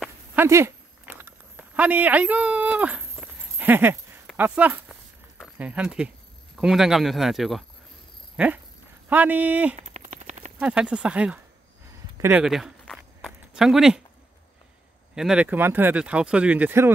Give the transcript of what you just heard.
한티! 한이, 아이고! 아싸! 네, 한티. 고무장갑 냄새 나죠, 이거. 예? 한이! 아, 잘 있었어. 아이고. 그래, 그래. 장군이! 옛날에 그 많던 애들 다 없어지고 이제 새로운.